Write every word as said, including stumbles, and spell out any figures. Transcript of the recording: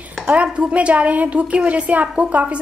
अगर आप धूप में जा रहे हैं, धूप की वजह से आपको काफ़ी।